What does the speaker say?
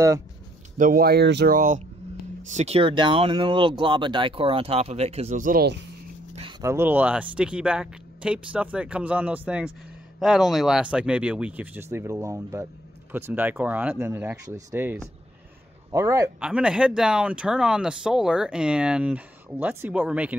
The wires are all secured down, and then a little glob of Dicor on top of it, because those little sticky back tape stuff that comes on those things, that only lasts like maybe a week if you just leave it alone. But put some Dicor on it, then it actually stays. All right, I'm gonna head down, turn on the solar, and let's see what we're making.